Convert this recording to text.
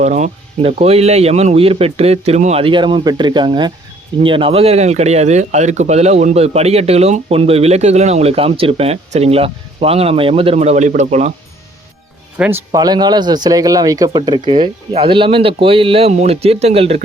வரோம். இந்த கோயிலில் யமன் உயிர் பெற்று திரும்பவும் அதிகாரமும் பெற்றிருக்காங்க. இங்கே நவகிரகங்கள் கிடையாது. அதற்கு பதிலாக 9 படிக்கட்டுகளும் 9 விளக்குகளும் நான் உங்களுக்கு காமிச்சிருப்பேன். சரிங்களா? வாங்க நம்ம யம தர்மரை வழிபட போகலாம். ஃப்ரெண்ட்ஸ், பழங்கால சிலைகள்லாம் வைக்கப்பட்டிருக்கு. அது இல்லாமல் இந்த கோயிலில் 3 தீர்த்தங்கள் இருக்குது.